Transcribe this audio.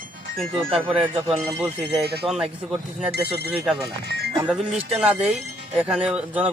কিন্তু তারপরে যখন বলছি যে এটা তো অন্যায় কিছু করতেছি না, দেশদ্রোহী কাজও না, আমরা যদি লিস্টে না দেই এখানে।